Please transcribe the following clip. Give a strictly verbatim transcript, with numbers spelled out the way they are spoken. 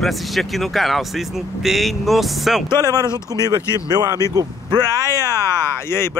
Pra assistir aqui no canal, vocês não têm noção. Tô levando junto comigo aqui meu amigo Brian. E aí,